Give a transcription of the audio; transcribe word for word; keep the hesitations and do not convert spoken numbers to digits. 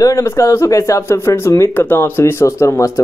Hello नमस्कार दोस्तों, कैसे आप सब फ्रेंड्स। उम्मीद करता हूँ आप सभी स्वस्थ और मस्त।